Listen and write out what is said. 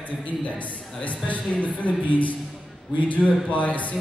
Index. Now, especially in the Philippines, we do apply a single